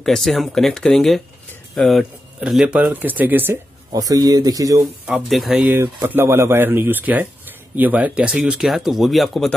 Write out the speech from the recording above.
कैसे हम कनेक्ट करेंगे रिले पर किस तरीके से। और फिर ये देखिए जो आप देख रहे हैं ये पतला वाला वायर हमने यूज किया है, ये वायर कैसे यूज किया है तो वो भी आपको बता।